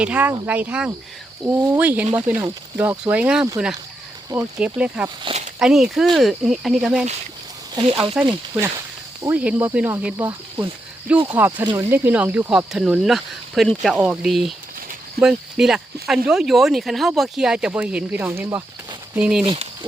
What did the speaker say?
ทางไล่ทางอุ้ยเห็นบ่พี่น้อง ดอกสวยงามพุ่นนะโอ้เก็บเลยครับ อันนี้คือนี่อันนี้ก็แม่น อันนี้เอาซะนี่พุ่นนะอุ้ยเห็นบ่พี่น้องเห็นบ่พุ่นอยู่ขอบถนนเด้พี่น้องอยู่ขอบถนนเนาะเพิ่นจะออกดี เบิ่งนี่ล่ะอันโยโย่นี่คันเฮาบ่เคลียร์จะบ่เห็นพี่น้องเห็นบ่ นี่นี่นี่